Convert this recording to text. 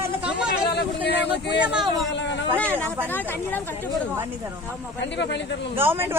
அந்த கம்மா புண்ணியமாகும். நாங்க தண்ணி இல்லாம கஷ்டப்படுவோம். கண்டிப்பா பண்ணி தரணும். கவர்மெண்ட்.